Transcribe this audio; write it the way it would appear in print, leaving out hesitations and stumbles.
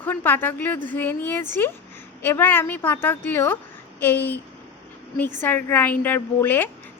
এখন পাতাগুলো ধুয়ে নিয়েছি। এবার আমি পাতাগুলো এই মিক্সার গ্রাইন্ডার বলে।